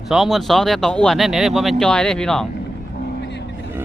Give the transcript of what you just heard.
22,000แต่ต้องอ้วนแน่ๆบ่แม่นจอยเด้พี่น้อง